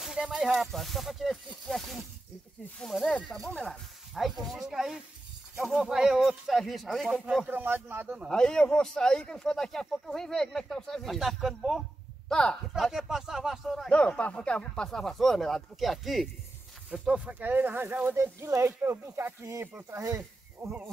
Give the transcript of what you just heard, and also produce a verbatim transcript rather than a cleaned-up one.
É mais rápido, só pra tirar esse cisquinho aqui, esse cisquinho maneiro, tá bom, Melado? Aí tu cisca aí, eu vou fazer outro serviço ali. Não posso reclamar de nada não. Aí eu vou sair, quando for daqui a pouco eu venho ver como é que tá o serviço. Mas tá ficando bom? Tá. E pra que passar a vassoura aí? Não, pra, pra passar a vassoura, Melado, porque aqui eu tô querendo arranjar um dente de leite pra eu brincar aqui, pra eu trazer um,